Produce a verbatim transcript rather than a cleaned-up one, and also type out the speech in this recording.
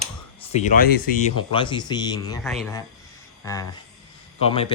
สี่ร้อยซีซี หกร้อยซีซีอย่างเงี้ยให้นะฮะ อ่า ก็ไม่เป็น